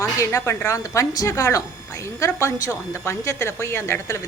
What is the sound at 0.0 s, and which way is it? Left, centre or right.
A woman's voice, left.